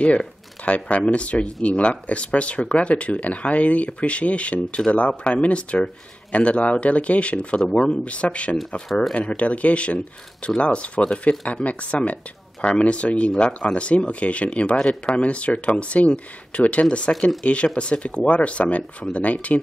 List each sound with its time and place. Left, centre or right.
0.0 s speech: left